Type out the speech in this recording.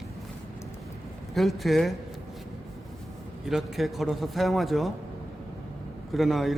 벨트에 이렇게 걸어서 사용하죠. 그러나